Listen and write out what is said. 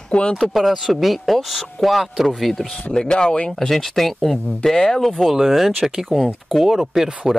quanto para subir os quatro vidros. Legal, hein? A gente tem um belo volante aqui com couro perfurado.